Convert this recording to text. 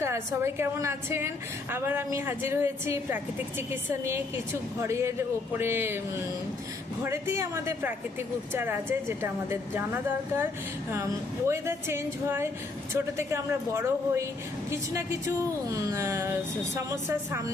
সবাই কেমন আছেন? আবার আমি হাজির হয়েছি প্রাকৃতিক চিকিৎসা নিয়ে। কিছু ঘরের ওপরে, ঘরেতেই আমাদের প্রাকৃতিক উপচার আছে যেটা আমাদের জানা দরকার। ওয়েদার চেঞ্জ হয়, ছোট থেকে আমরা বড় হই, কিছু না কিছু সমস্যার সামনে।